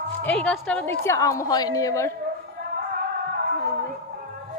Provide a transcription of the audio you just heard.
এই গাছটা আবার দেখছি আম হয়নি এবার।